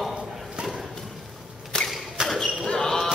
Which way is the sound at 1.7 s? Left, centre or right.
Left.